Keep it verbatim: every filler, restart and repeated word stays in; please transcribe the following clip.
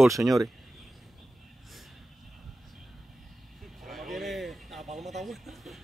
Señores. Paloma tiene, la paloma está buena.